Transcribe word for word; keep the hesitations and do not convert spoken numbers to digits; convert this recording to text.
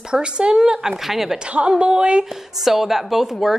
Person. I'm kind of a tomboy, so that both works.